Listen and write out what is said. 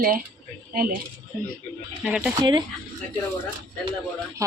അല്ലേ അല്ലേ? നോക്കട്ടെ, ഏത്?